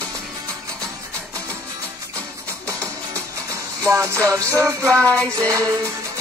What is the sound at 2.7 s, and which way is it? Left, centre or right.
Music, right.